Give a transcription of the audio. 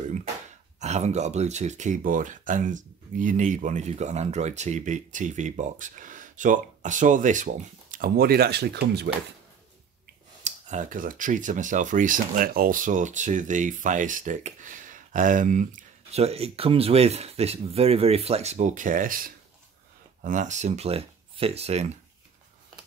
I haven't got a Bluetooth keyboard, and you need one if you've got an Android TV box. So I saw this one, and what it actually comes with, because I treated myself recently also to the Fire Stick. So it comes with this very, very flexible case, and that simply fits in.